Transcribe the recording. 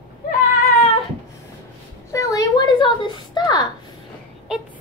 Ah! Lily, what is all this stuff? It's